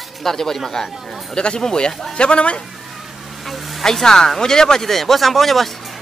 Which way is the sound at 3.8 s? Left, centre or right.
Centre.